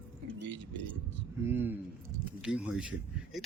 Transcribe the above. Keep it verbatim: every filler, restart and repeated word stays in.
বীজ বেরিয়েছে। হুম, ডিম হয়েছে। এই।